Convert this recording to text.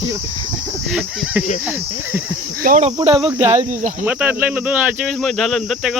केवढा पुढे बघ ते हळदीचा. मतात लग्न 2024 मध्ये झालं आणि दत्त्या.